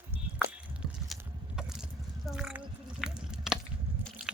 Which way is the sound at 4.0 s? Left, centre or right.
Centre.